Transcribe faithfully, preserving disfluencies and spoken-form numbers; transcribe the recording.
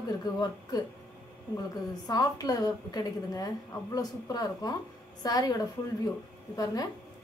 இருக்குது ஒர்க்கு உங்களுக்கு சாஃப்டில் கிடைக்குதுங்க. அவ்வளோ சூப்பராக இருக்கும். சாரியோட ஃபுல் வியூ பாருங்க.